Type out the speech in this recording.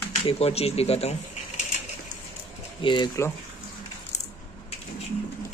एक और चीज़ दिखाता हूँ, ये देख लो।